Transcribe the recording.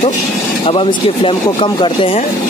तो अब हम इसकी फ्लेम को कम करते हैं।